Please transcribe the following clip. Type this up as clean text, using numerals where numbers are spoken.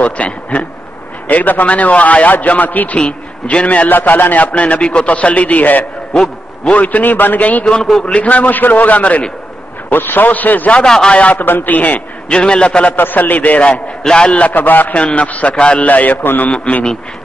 होते हैं। एक दफा मैंने वो आयात जमा की थी जिनमें अल्लाह ताला ने अपने नबी को तसल्ली दी है, वो इतनी बन गई कि उनको लिखना मुश्किल होगा मेरे लिए। वो 100 से ज्यादा आयात बनती हैं जिसमें अल्लाह ताला तसल्ली दे रहा है, लअल्लक बाख़िउन नफ्सका अल्ला यकुनु मुमिनीन।